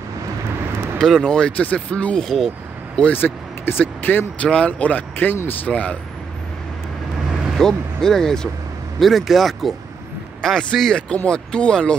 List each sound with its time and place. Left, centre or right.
0.9 s speech: centre
2.2 s speech: centre
3.1 s speech: left
4.5 s speech: centre
7.5 s speech: centre
11.0 s speech: centre